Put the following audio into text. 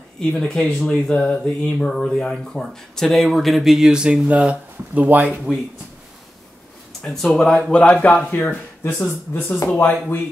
Even occasionally the emmer or the einkorn. Today we're going to be using the white wheat. And so what I've got here, this is the white wheat.